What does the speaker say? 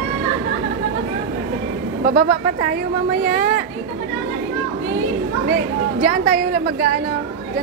Bababa pa tayo mamaya. Hindi, diyan tayo mag ano. Diyan.